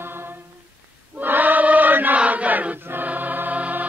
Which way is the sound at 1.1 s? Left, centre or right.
Right.